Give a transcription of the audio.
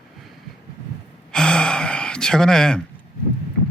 최근에.